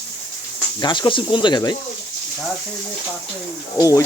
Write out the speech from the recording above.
ঘাস করছেন কোন জায়গায় ভাই? ও।